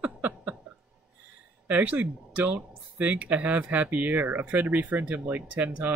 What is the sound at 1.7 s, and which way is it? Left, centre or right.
Speech, right.